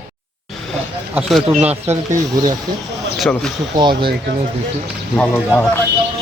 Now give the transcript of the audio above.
আসলে একটু নার্সারি থেকে ঘুরে আসি। চলো। কিছু পাওয়া যায় এখানে দেখি ভালো গাছ।